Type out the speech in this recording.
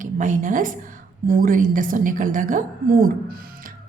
Minus 3ರಿಂದ 0 ಕಳೆದಾಗ 3.